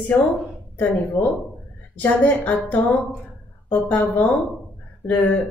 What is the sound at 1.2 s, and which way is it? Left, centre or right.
A woman's voice, centre.